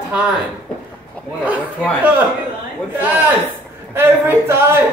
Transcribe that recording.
Time. Wait, which one? Which Yes! Every time!